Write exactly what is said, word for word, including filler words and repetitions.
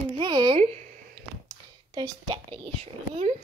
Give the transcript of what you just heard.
And then there's Daddy's room.